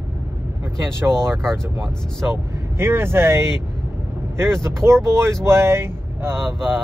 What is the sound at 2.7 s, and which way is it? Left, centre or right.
Speech, right.